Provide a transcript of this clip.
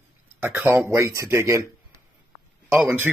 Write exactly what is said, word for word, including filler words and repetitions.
I can't wait to dig in. Oh, and two.